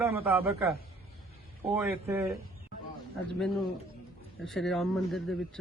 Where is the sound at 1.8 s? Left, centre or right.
Centre.